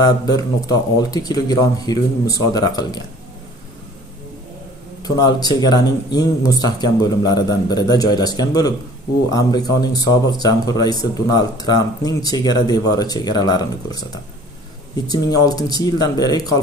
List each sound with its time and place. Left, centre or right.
0.0 s speech: centre
5.0 s speech: centre